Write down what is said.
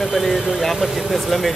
पहले ये जो यहाँ पर जितने स्लम।